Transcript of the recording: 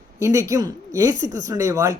இன்றைக்கும் இயேசு கிறிஸ்துனுடைய வாழ்க்கை.